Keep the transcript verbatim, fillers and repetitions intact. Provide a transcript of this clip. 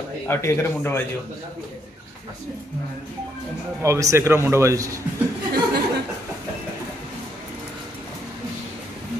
ଆଉ ଟିକେ ମୁଣ୍ଡ ବାଜିବ। ଅଭିଷେକର ମୁଣ୍ଡ ବାଜୁଛି।